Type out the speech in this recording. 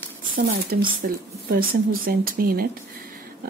Some items the person who sent me in it.